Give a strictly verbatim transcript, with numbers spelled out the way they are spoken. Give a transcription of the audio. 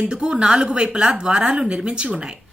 నాలుగు వైపులా ద్వారాలు నిర్మించి ఉన్నాయి.